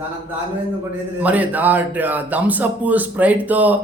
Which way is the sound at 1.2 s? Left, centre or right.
Centre.